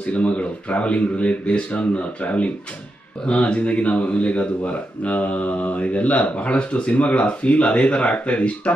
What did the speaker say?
ಸಿನಿಮಾಗಳು travelling relate based on travelling. Zindagi Naa Milega Dobara, ಇದೆಲ್ಲ ಬಹಳಷ್ಟು ಸಿನಿಮಾಗಳ ಫೀಲ್ ಅದೇ ಥರ ಆಗ್ತಾ ಇದೆ. ಇಷ್ಟ.